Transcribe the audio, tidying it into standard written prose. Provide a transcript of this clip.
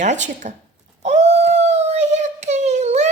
М'ячика. О, який.